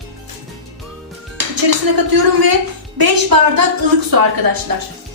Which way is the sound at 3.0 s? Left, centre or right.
Right.